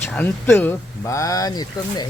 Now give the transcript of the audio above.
잔뜩 많이 떴네.